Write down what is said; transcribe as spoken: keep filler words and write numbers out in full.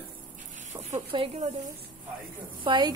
Feigl oder was? Feige. Feige.